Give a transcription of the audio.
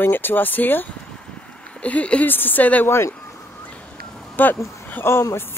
Doing it to us here. Who's to say they won't? But, oh my.